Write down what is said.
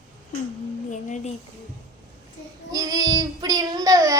என்னடி இது? இது இப்படி இருந்த.